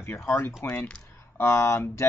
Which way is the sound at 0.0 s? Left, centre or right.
Left.